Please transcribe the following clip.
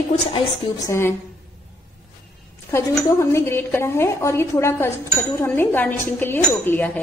कुछ ice cubes हैं। खजूर को हमने ग्रेट करा है और ये थोड़ा खजूर हमने गार्निशिंग के लिए रोक लिया है।